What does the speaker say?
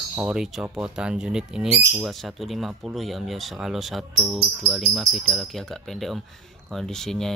Ori copotan unit ini buat 150 ya Om ya. Kalau 125 beda lagi, agak pendek Om. Kondisinya.